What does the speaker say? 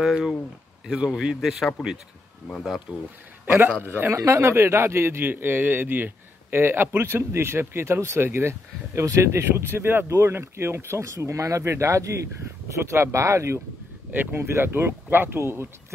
Eu resolvi deixar a política. Mandato passado já. Na verdade, Edir, a política não deixa, né? Porque está no sangue, né? Você deixou de ser vereador, né? Porque é uma opção sua, mas na verdade o seu trabalho é como vereador, 4,